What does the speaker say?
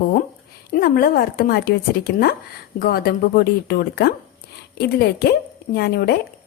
പോവും. ഇനി നമ്മൾ വറുത്ത് മാറ്റി വെച്ചിരിക്കുന്ന ഗോതമ്പ് പൊടി ഇട്ട് കൊടുക്കാം. ഇതിലേക്ക് ഞാനിവിടെ